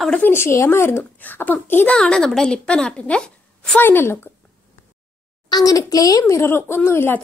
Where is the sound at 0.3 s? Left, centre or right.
Left.